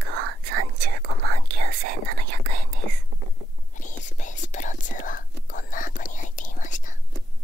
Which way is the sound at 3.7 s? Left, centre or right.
Left.